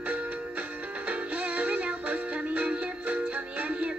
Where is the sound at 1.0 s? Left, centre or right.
Right.